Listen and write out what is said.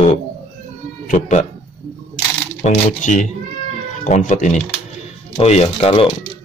Coba menguji convert ini. Oh iya, kalau